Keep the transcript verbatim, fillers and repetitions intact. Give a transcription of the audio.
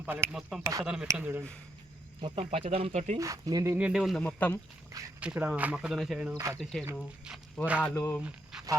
పల్లె మొత్తం పచ్చదనం ఎట్లా చూడండి, మొత్తం పచ్చదనంతో నిండి నిండి ఉంది మొత్తం. ఇక్కడ మొక్కజొన్న చేను, పత్తి చేను, వరాలు.